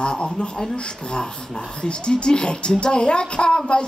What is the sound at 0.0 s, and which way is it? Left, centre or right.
Speech, left.